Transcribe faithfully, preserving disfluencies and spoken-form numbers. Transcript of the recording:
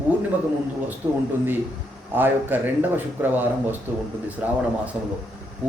పూర్ణిమకు ముందు వస్తూ ఉంటుంది. ఆ యొక్క రెండవ శుక్రవారం వస్తూ ఉంటుంది శ్రావణ మాసంలో.